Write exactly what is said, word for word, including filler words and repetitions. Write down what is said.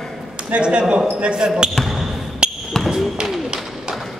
Next dead ball. Next dead ball.